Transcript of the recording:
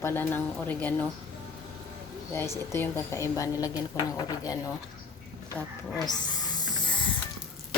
Pala ng oregano. Guys, ito yung kakaiba. Nilagyan ko ng oregano. Tapos,